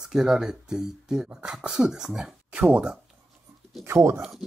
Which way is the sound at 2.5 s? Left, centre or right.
Right.